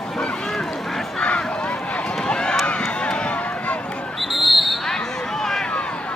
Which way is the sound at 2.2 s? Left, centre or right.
Left.